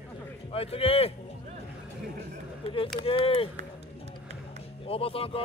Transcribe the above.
はい、次。次、次。大場さん。